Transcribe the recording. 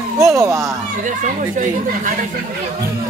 ও বাবা। এটা সমস্যা কিন্তু হার্টের সমস্যা।